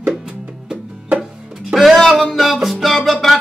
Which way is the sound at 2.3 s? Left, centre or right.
Centre.